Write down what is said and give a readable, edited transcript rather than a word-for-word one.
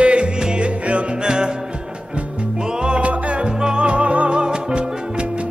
Yeah, now, more and more.